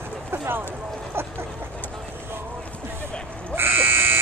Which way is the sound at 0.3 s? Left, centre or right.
Right.